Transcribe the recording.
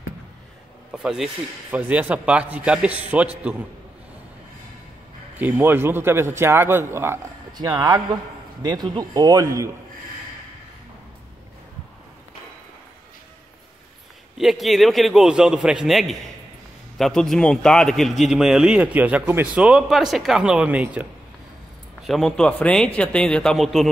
Pra fazer essa parte de cabeçote, turma. Queimou a junta do cabeçote. Tinha água dentro do óleo. E aqui, lembra aquele golzão do Freshneg? Tá todo desmontado aquele dia de manhã ali. Aqui, ó, já começou a aparecer carro novamente, ó. Já montou a frente, já tá o motor no